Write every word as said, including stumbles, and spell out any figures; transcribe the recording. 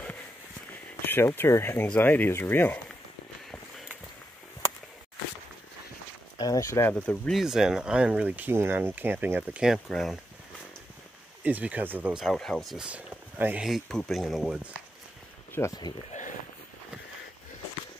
Shelter anxiety is real. And I should add that the reason I am really keen on camping at the campground is because of those outhouses. I hate pooping in the woods. Just hate it.